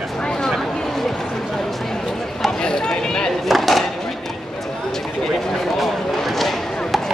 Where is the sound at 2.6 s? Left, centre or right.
Centre.